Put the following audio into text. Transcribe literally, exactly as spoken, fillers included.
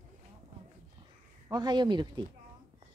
おはよう、ミルクティー。